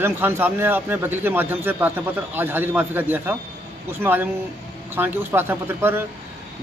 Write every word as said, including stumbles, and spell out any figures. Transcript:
आजम खान साहब ने अपने वकील के माध्यम से प्रार्थना पत्र आज हाजिरी माफी का दिया था। उसमें आजम खान के उस प्रार्थना पत्र पर।